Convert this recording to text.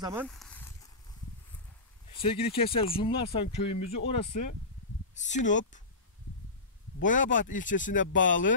Zaman sevgili Kevser, zoomlarsan köyümüzü, orası Sinop Boyabat ilçesine bağlı.